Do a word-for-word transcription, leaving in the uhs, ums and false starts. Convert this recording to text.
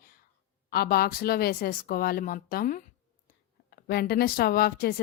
ఆ బాక్స్లో వేసేసుకోవాలి మొత్తం. వెంటనే స్టవ్ ఆఫ్ చేసి.